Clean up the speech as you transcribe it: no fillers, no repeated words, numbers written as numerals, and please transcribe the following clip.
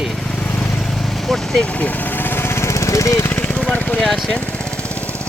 প্রত্যেক দিন যদি শুক্রবার করে আসেন।